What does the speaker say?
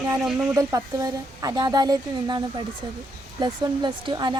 ഞാൻ 1 മുതൽ 10 വരെ അനാഥാലയത്തിൽ നിന്നാണ് പഠിച്ചത്. +1 +2.